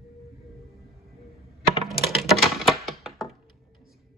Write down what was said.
(no speech)